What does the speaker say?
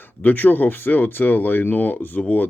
До чого все оце лайно зводиться?